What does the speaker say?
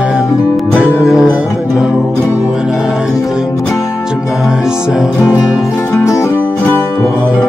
They'll ever know. And I think to myself, what